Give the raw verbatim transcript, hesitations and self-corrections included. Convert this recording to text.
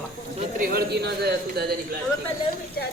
છોકરી વળગી ન જાય તું દાદાની પ્લાસ્ટિક.